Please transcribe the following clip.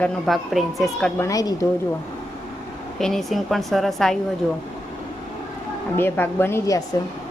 આગળનો ભાગ princess cut બનાવી દીધો. જુઓ, ફિનિશિંગ પણ સરસ આવ્યું. જુઓ, આ બે ભાગ બની ગયા છે.